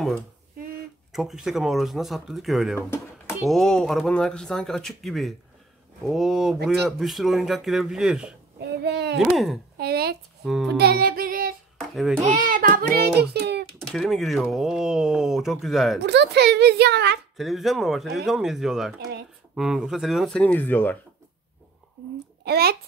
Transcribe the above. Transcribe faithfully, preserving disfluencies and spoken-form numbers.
Mı? Çok yüksek ama orası, nasıl atladı ki öyle o? Oo, arabanın arkası sanki açık gibi. Oo, buraya bir sürü oyuncak girebilir. Evet. Değil mi? Evet. Hmm. Bu denebilir. Evet. Ee, ben buraya Oo. düştüm. İçeri mi giriyor? Oo, çok güzel. Burada televizyon var. Televizyon mu var? Televizyon mu izliyorlar? Evet. Hmm, yoksa televizyonu seni mi izliyorlar? Evet.